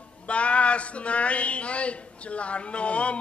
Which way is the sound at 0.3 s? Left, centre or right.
Left.